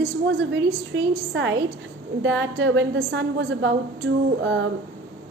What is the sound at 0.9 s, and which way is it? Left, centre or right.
A woman's voice, right.